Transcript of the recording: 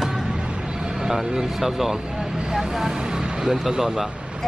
À, lươn xào giòn. Lươn xào giòn vào.